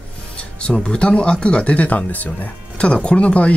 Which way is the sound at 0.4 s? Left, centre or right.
Left.